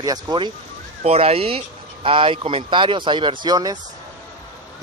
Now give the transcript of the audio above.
Ascuri. Por ahí hay comentarios, hay versiones.